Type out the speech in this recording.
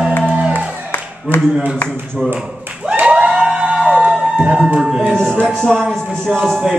We're the United Center 12. Happy birthday, Michelle. Hey, this next song is Michelle's favorite.